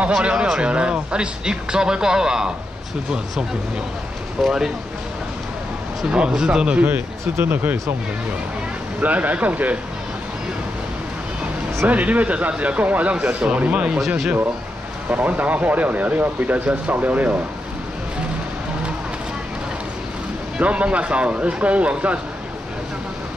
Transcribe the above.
画了了尔呢，啊你沙皮挂好啊？吃不完送朋友。好啊你。吃不完是真的可以，是真的可以送朋友。来，共伊讲者。没你欲食啥？直接讲，我会当食上。慢一下下。哦，阮当下画了尔，你看规台车扫了了啊。拢罔共扫，购物网站。